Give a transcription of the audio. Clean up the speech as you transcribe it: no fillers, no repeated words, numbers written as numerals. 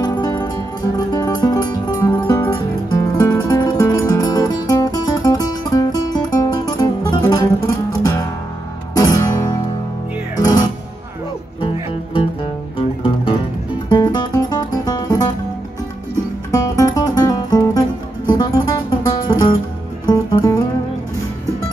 (no speech)